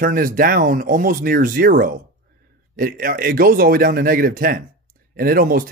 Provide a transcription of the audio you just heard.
Turn this down almost near zero. It goes all the way down to negative 10, and it almost